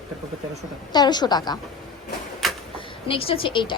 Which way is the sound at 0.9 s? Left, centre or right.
Centre.